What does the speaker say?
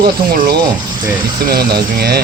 같은 걸로 네. 있으면 나중에.